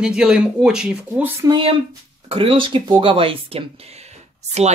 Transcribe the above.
Делаем очень вкусные крылышки по-гавайски.